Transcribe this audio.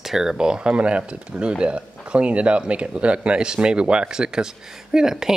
Terrible. I'm gonna have to do that, clean it up, make it look nice, maybe wax it, because look at that paint.